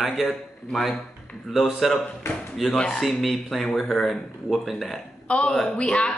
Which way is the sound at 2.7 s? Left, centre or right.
Centre.